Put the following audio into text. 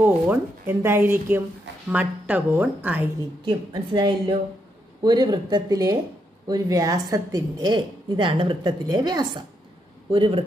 കോൺ എന്തായിരിക്കും? മട്ടകോൺ ആയിരിക്കും. മനസ്സിലായല്ലോ? ഒരു വൃത്തത്തിലെ ഒരു വ്യാസത്തിന്റെ, ഇതാണ് വൃത്തത്തിലെ വ്യാസം. ഒരു